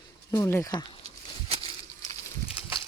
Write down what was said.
นู่นเลยค่ะ